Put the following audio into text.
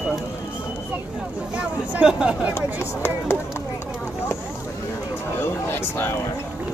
Yeah, 1 second. The camera just started working right now. Next hour.